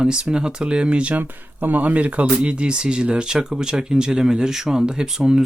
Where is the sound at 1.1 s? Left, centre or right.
Right.